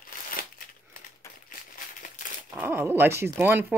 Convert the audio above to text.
Oh, look like she's going for